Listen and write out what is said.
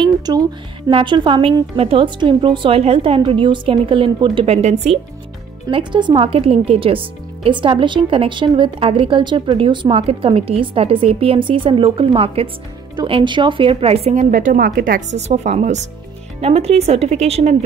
To natural farming methods to improve soil health and reduce chemical input dependency. Next is market linkages. Establishing connection with agriculture produce market committees, that is APMCs, and local markets to ensure fair pricing and better market access for farmers. Number 3, certification and